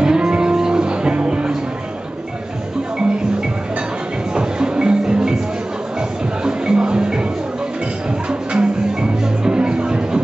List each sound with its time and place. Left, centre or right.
0.0 s music: centre
4.3 s music: right
6.4 s music: right
8.3 s music: right